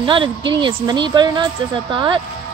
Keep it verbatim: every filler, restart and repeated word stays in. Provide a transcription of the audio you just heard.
Not getting as many butternuts as I thought.